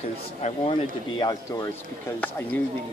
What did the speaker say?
Because I wanted to be outdoors because I knew the